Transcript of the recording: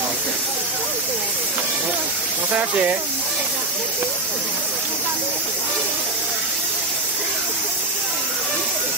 正義。